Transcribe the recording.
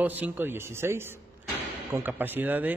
516 con capacidad de